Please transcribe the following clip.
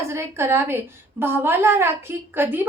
साजरे करावे? भावाला राखी कधी?